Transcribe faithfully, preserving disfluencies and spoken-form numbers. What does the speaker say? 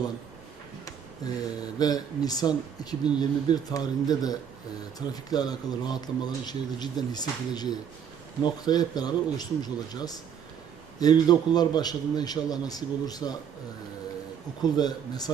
Olan e, ve Nisan iki bin yirmi bir tarihinde de e, trafikle alakalı rahatlamaların şehirde cidden hissedileceği noktayı hep beraber oluşturmuş olacağız. Eylül'de okullar başladığında inşallah nasip olursa e, okul ve mesai